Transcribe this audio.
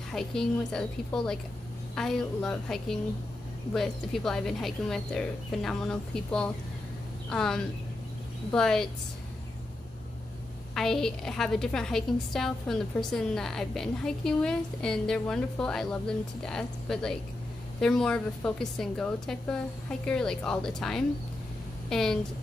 Hiking with other people, like, I love hiking with the people I've been hiking with. They're phenomenal people. But I have a different hiking style from the person that I've been hiking with, and they're wonderful. I love them to death, but like, they're more of a focus and go type of hiker, like all the time. And